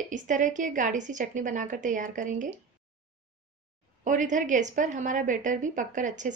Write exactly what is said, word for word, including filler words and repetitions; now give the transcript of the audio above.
इस तरह की एक गाढ़ी सी चटनी बनाकर तैयार करेंगे। और इधर गैस पर हमारा बैटर भी पककर अच्छे